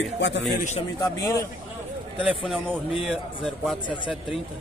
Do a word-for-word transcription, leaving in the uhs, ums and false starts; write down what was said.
Quarta-feira estamos em Itabira. O telefone é o nove seis zero quatro sete sete três zero.